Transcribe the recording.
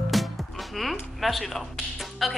Messy though. Okay.